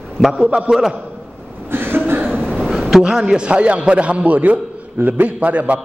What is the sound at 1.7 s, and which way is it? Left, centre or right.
Chuckle, right.